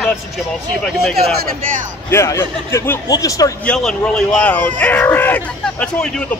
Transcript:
Message him. I'll see if I can make it happen. Hunt him down. Yeah. We'll just start yelling really loud. Eric! That's what we do at the